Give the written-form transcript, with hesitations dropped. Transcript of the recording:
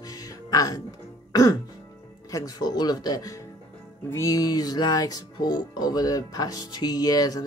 And thanks for all of the views, likes, support over the past 2 years and